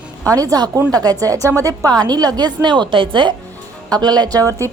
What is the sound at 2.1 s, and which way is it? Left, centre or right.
Speech, right.